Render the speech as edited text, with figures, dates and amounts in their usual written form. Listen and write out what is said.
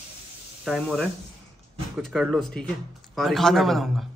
Time हो रहा है, कुछ कर लो, ठीक है? मैं खाना बनाऊंगा।